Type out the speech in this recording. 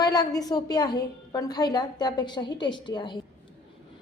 बनवायला अगदी सोपी आहे, पण खायला त्यापेक्षाही टेस्टी आहे.